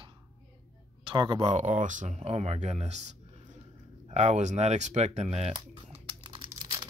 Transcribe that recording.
Talk about awesome. Oh my goodness. I was not expecting that.